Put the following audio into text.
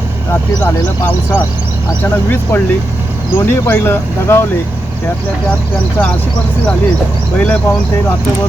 रात्री झालेल्या पावसात अचानक वीज पडली, दोन्ही बैल दगावले. त्यातल्या त्यात त्यांचं अशी परिस्थिती झाली, बैल पाहून ते रात्रभर.